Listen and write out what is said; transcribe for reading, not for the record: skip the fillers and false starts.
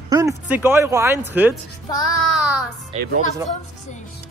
50 Euro Eintritt? Spaß. Ey, Bro, wir sind 150.